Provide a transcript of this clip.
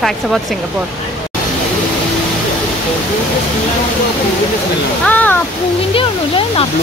Facts about Singapore. ആ പൂവിന്റെ ഉള്ളൂ അല്ലേ?